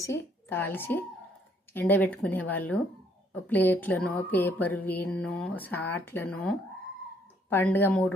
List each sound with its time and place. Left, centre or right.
0.0 s music: centre